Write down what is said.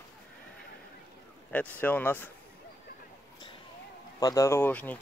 Это все у нас подорожники.